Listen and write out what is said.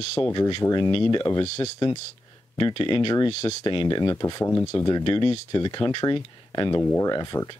Soldiers were in need of assistance due to injuries sustained in the performance of their duties to the country and the war effort.